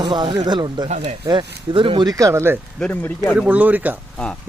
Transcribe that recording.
സാധനം ഇതിലുണ്ട്. ഇതൊരു മുരിക്കാണല്ലേ? ഇതൊരു മുരിക്കാണ്. ഒരു മുള്ളുമുരിക്ക. ആ.